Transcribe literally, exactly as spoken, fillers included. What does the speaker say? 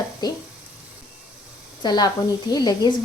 लागते. चला आपण इथे लगेच.